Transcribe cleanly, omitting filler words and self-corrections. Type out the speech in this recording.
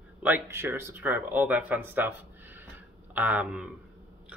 Like, share, subscribe, all that fun stuff.